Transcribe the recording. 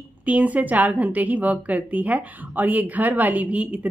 3 से 4 घंटे ही वर्क करती है और ये घर वाली भी इतना।